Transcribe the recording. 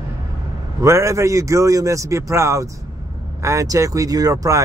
Wherever you go, you must be proud and take with you your pride.